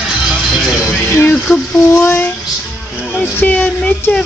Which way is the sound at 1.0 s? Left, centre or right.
Left.